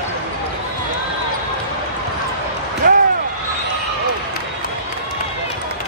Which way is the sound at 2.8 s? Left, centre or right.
Right.